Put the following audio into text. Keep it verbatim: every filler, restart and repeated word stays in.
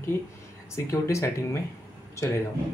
कि security setting में चले जाओ।